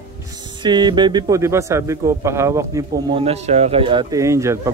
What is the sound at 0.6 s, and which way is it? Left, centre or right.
Speech, centre.